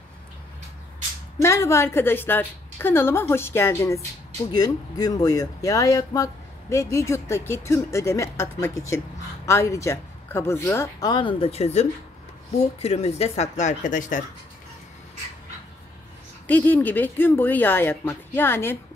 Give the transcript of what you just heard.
Merhaba arkadaşlar, kanalıma hoş geldiniz. Bugün gün boyu yağ yakmak ve vücuttaki tüm ödemi atmak için. Ayrıca kabızlığa anında çözüm bu kürümüzde saklı arkadaşlar. Dediğim gibi gün boyu yağ yakmak. Yani